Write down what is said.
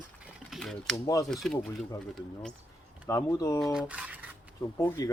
좀 모아서 심어 보려고 하거든요. 나무도 좀 보기가.